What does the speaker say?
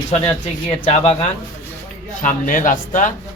পিছনে হচ্ছে গিয়ে চা বাগান, সামনে রাস্তা।